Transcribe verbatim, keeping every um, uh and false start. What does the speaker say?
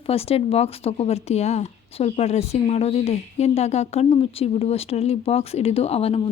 First aid box ತಗೋ ಬರ್ತೀಯಾ? ಸ್ವಲ್ಪ ಡ್ರೆಸ್ಸಿಂಗ್ ಮಾಡೋದಿದೆ ಎಂದಾಗ ಕಣ್ಣು ಮುಚ್ಚಿ ಬಿಡುವಷ್ಟರಲ್ಲಿ ಬಾಕ್ಸ್ ಹಿಡಿದು ಅವನ.